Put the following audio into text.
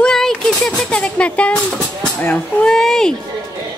Ouais, qu'est-ce que t'as fait avec ma tante? Voyons. Oui.